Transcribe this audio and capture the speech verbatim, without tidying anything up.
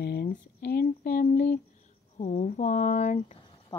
Friends and family who want.